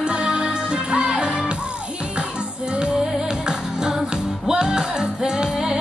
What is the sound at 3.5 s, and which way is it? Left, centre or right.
Music, right.